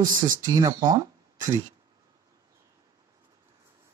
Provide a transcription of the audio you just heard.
16 upon 3।